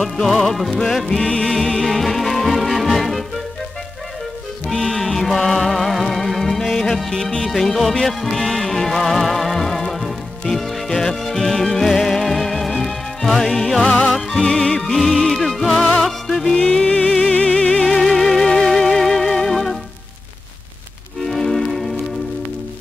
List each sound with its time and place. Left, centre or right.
0.3 s music: centre
0.7 s music: centre
4.6 s music: centre
15.0 s music: centre
16.4 s music: left
17.5 s music: left
17.8 s music: centre
21.3 s music: centre